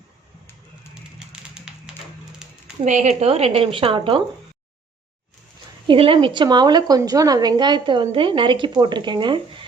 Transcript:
வேகட்டும், 2 நிமிஷம் ஆகட்டும். இதில் மிச்ச மாவில் கொஞ்சம் நான் வெங்காயத்தை வந்து நறுக்கி போட்டிருக்கேங்க.